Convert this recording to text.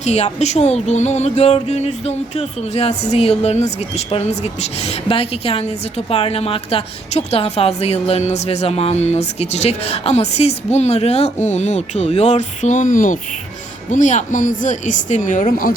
Ki yapmış olduğunu onu gördüğünüzde unutuyorsunuz. Ya sizin yıllarınız gitmiş, paranız gitmiş. Belki kendinizi toparlamakta çok daha fazla yıllarınız ve zamanınız gidecek. Ama siz bunları unutuyorsunuz. Bunu yapmanızı istemiyorum.